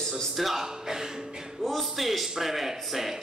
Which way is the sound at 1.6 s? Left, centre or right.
Centre.